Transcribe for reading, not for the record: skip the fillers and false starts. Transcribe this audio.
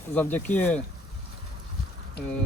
Завдяки.